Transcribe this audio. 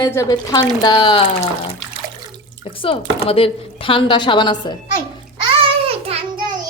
হয়ে যাবে ঠান্ডা। দেখছো, আমাদের ঠান্ডা সাবান আছে। ঠান্ডা।